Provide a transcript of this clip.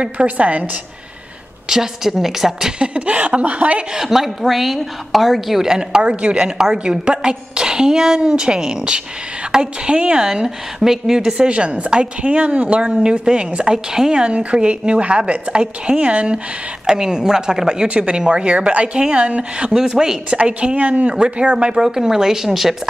100% just didn't accept it. My brain argued and argued and argued, but I can change. I can make new decisions. I can learn new things. I can create new habits. I can, I mean, we're not talking about YouTube anymore here, but I can lose weight. I can repair my broken relationships.